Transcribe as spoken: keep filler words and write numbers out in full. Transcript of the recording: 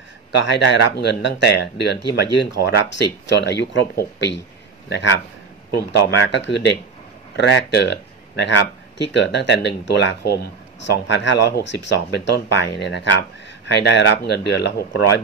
ก็ให้ได้รับเงินตั้งแต่เดือนที่มายื่นขอรับสิทธิ์จนอายุครบหกปีนะครับกลุ่มต่อมาก็คือเด็กแรกเกิดนะครับที่เกิดตั้งแต่หนึ่งตุลาคมสองพันห้าร้อยหกสิบสองเป็นต้นไปเนี่ยนะครับให้ได้รับเงินเดือนละหกร้อย